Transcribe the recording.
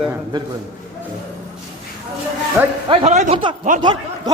বের করেন। এই ধর, এই ধর, ধর, ধর।